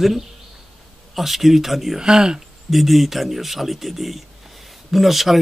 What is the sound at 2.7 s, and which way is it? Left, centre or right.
Speech, centre.